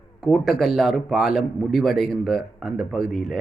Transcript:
கோட்டக்கல்லாறு பாலம் முடிவடைகின்ற அந்த பகுதியில்.